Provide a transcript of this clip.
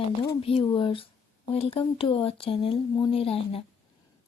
Hello viewers, welcome to our channel মনের আয়না।